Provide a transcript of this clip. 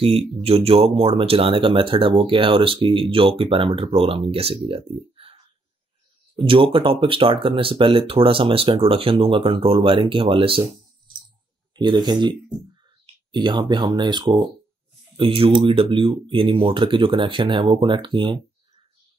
जो jog mode में चलाने का मेथड है वो क्या है और इसकी जॉग की पैरामीटर प्रोग्रामिंग कैसे की जाती है। जॉग का टॉपिक स्टार्ट करने से पहले थोड़ा सा मैं इसका इंट्रोडक्शन दूंगा कंट्रोल वायरिंग के हवाले से। ये देखें जी, यहाँ पे हमने इसको UVW यानी मोटर के जो कनेक्शन है वो कनेक्ट किए हैं।